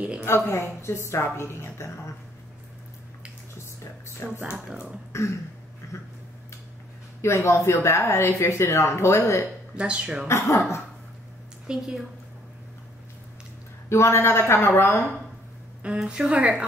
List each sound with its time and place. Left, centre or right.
0.2 s speech: left
4.4 s speech: centre
5.1 s throat clearing: left
7.2 s speech: left
9.8 s speech: centre
10.2 s speech: left
11.6 s a woman's voice: centre
13.8 s speech: left
16.1 s a woman's voice: centre